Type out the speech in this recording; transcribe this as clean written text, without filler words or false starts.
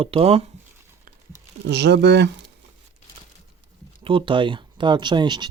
O to, żeby tutaj ta część.